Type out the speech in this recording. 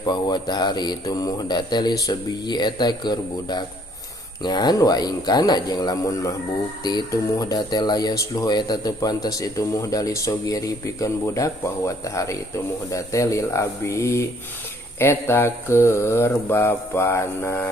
Bahwa tahari itu muhda teh li sabiyi eta keur budak. Ngan wa ingkana jeung lamun mah bukti itu muhda teh la yasluhu eta teu pantes itu muhda li sogiri pikeun budak bahwa tahari itu muhda teh lil abi eta keur bapana.